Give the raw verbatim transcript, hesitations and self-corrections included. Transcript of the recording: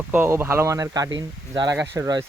ও ভালো মানের কাটিং যারা গাছের রয়েছে।